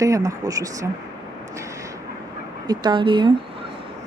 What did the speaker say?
Де я знаходжуся? Італія.